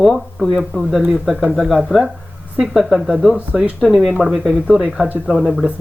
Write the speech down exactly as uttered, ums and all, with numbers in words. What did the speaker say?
To F ಟೂದಲ್ಲಿ ಇರ್ತಕ್ಕಂಥ ಗಾತ್ರ ಸಿಗ್ತಕ್ಕಂಥದ್ದು. So ಇಷ್ಟು ನೀವೇನು ಮಾಡಬೇಕಾಗಿತ್ತು? ರೇಖಾಚಿತ್ರವನ್ನು ಬಿಡಿಸ್ಬೇಕು.